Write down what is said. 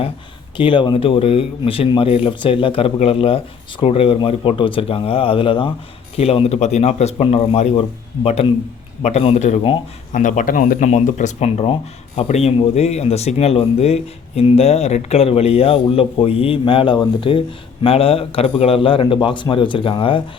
கீழே வந்துட்டு ஒரு மிஷின் மாதிரி லெஃப்ட் சைடில் கருப்பு கலரில் ஸ்க்ரூ ட்ரைவர் மாதிரி போட்டு வச்சுருக்காங்க. அதில் தான் கீழே வந்துட்டு பார்த்திங்கன்னா ப்ரெஸ் பண்ணுற மாதிரி ஒரு பட்டன் வந்துட்டு இருக்கும். அந்த பட்டனை வந்துட்டு நம்ம வந்து ப்ரெஸ் பண்ணுறோம். அப்படிங்கும்போது அந்த சிக்னல் வந்து இந்த ரெட் கலர் வழியாக உள்ளே போய் மேலே வந்துட்டு மேலே கருப்பு கலரில் ரெண்டு பாக்ஸ் மாதிரி வச்சுருக்காங்க.